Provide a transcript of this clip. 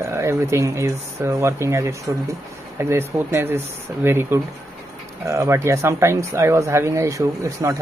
Everything is working as it should be. Like the smoothness is very good. But yeah, sometimes I was having an issue. It's not